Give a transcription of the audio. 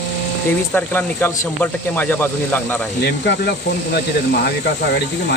23 तारखेला निकाल 100% माझ्या बाजूने लागणार आहे. नेमकं आपल्याला फोन कुणाचे आहेत, महाविकास आघाडीची की?